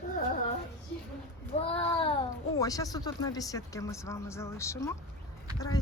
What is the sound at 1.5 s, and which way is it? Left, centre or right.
A child's voice, centre.